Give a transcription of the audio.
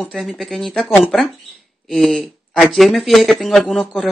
Ustedes mi pequeñita compra. Ayer me fijé que tengo algunos correos.